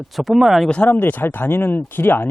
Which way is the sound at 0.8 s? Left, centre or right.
Left.